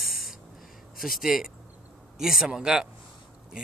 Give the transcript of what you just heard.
そしてイエス様が、